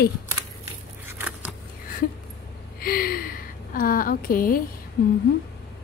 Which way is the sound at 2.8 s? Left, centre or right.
Left.